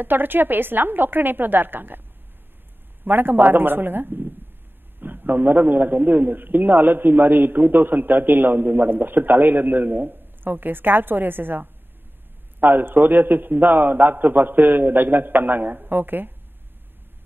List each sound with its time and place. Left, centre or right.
0.0 s a man's voice: right
3.1 s a man's voice: right